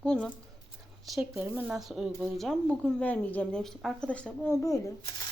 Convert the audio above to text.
Bunu çiçeklerime nasıl uygulayacağım? Bugün vermeyeceğim demiştim. Arkadaşlar bunu böyle.